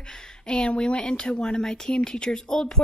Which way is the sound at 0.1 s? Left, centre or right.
Left.